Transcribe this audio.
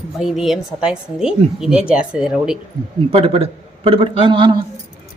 ఇది ఏం సతాయిస్తుంది, ఇదే చేస్తుంది రౌడీ. పడు పడు పడు పడు, ఆను ఆను.